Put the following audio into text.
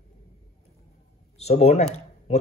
Số 4 này.